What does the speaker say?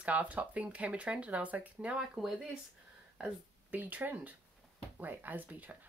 Scarf top thing became a trend, and I was like, now I can wear this as be trend. Wait, as be trend.